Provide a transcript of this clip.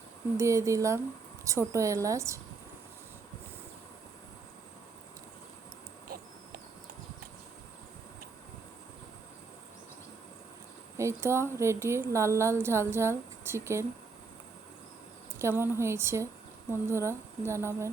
দিয়ে দিলাম ছোট এলাচ। এই তো রেডি লাল লাল ঝাল ঝাল চিকেন। কেমন হয়েছে বন্ধুরা জানাবেন।